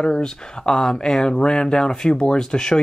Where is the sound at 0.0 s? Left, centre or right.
Centre.